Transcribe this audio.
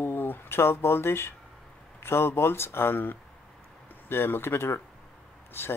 12 voltage, 12 volts, and the multimeter